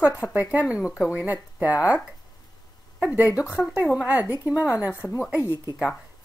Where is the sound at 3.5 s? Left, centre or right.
Centre; by 5.7 s right.